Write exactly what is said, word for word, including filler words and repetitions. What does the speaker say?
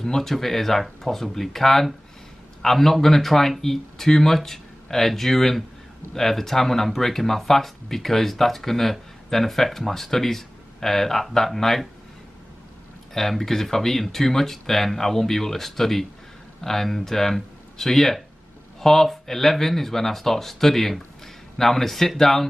Much of it as I possibly can. I'm not gonna try and eat too much uh, during uh, the time when I'm breaking my fast, because that's gonna then affect my studies uh, at that night. Um, because if I've eaten too much, then I won't be able to study. And um, so yeah, half eleven is when I start studying. Now I'm gonna sit down.